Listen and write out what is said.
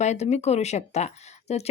तुम्ही करू शकता. तर.